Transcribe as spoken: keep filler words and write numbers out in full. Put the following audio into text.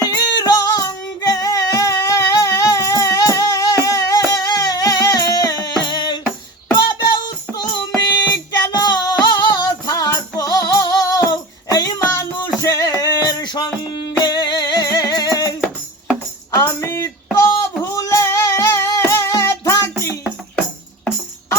রঙ্গে, তবেও তুমি কেন থাকো এই মানুষের সঙ্গে? আমি তো ভুলে থাকি।